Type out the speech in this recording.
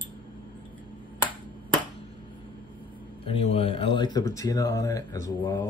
Anyway, I like the patina on it as well.